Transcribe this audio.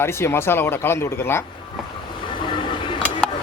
அரிசியை மசாலாவோட கலந்து விட்டுக்கலாம்.